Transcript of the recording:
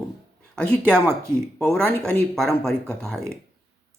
अशी त्यामागची पौराणिक आणि पारंपरिक कथा आहे.